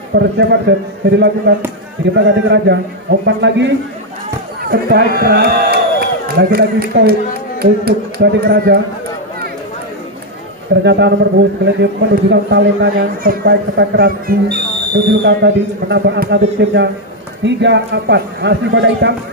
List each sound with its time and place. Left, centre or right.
0.1 s a man's voice: right
10.8 s a man's voice: right